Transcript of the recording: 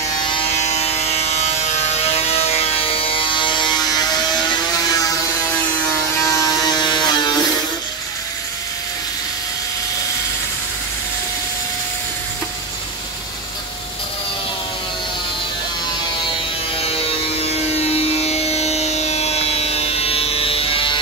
(no speech)